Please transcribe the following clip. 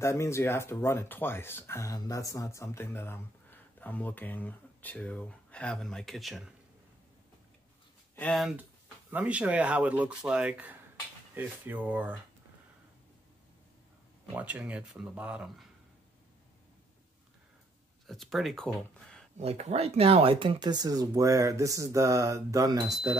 That means you have to run it twice, and that's not something that I'm looking to have in my kitchen. And let me show you how it looks like if you're watching it from the bottom. It's pretty cool. Like right now, I think this is the doneness that